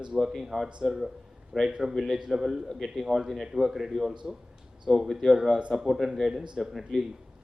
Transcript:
Is working hard, sir, right from village level, getting all the network ready also. So with your support and guidance, definitely.